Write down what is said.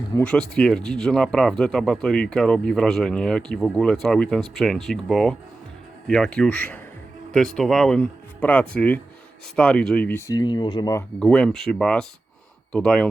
Muszę stwierdzić, że naprawdę ta bateryjka robi wrażenie, jak i w ogóle cały ten sprzęcik, bo jak już testowałem w pracy stary JVC, mimo że ma głębszy bas, to dając